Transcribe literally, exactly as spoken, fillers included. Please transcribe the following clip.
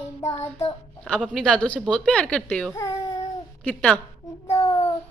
दादो। आप अपनी दादो से बहुत प्यार करते हो? हाँ। कितना? दो।